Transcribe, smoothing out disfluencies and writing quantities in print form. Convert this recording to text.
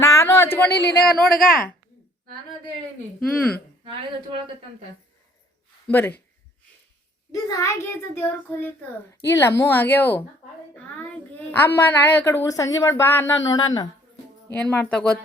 ನಾನು ಹಚ್ಕೊಂಡಿಲ್ಲ ಇನ್ನಾಗ ನೋಡಗ. ನಾನು ಅದೇ ಹೇಳೀನಿ. ನಾಳೆ ಹಚ್ಕೊಳಕತ್ತಂತ. ಬರ್ರಿ. ಇದು ಹಾಗೆ ದೇವ್ರ ಕೊಲಿತು. ಇಲ್ಲ ಅಮ್ಮು, ಆಗ್ಯಾವು. ಹಾಗೆ. ಅಮ್ಮ ನಾಳೆ ಆ ಕಡೆ ಊರು ಸಂಜೆ ಮಾಡಿ ಬಾ ಅನ್ನ, ನೋಡಣ ಏನು ಮಾಡ್ತಾ ಗೊತ್ತ.